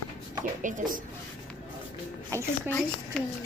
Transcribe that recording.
Here is this ice cream.